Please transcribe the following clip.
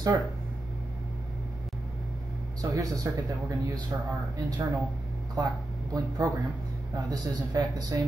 Started. So here's the circuit that we're going to use for our internal clock blink program. This is in fact the same.